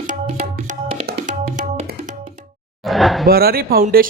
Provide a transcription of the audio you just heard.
Bharari foundation.